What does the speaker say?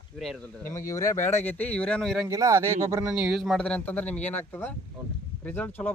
Urea ಇರೋದಿಲ್ಲ. ನಿಮಗೆ urea ಬೇಡ ಆಗೈತಿ, ಯೂರಿಯಾನು ಇರಂಗಿಲ್ಲ. ಅದೇ ಗೊಬ್ಬರನ ನೀವು ಯೂಸ್ ಮಾಡಿದ್ರಿ ಅಂತಂದ್ರೆ ನಿಮ್ಗೆ ಏನಾಗ್ತದ? ಹ್ಞೂ. ರಿಸಲ್ಟ್ ಚಲೋ.